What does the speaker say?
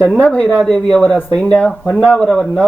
ಚೆನ್ನಭೈರಾದೇವಿಯವರ ಸೈನ್ಯ ಹೊನ್ನಾವರವನ್ನ